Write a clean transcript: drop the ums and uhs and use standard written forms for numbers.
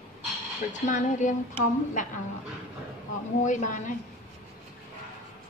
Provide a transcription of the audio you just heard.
ក្រូចឆ្មានេះរាងធំដាក់មួយបានហើយ។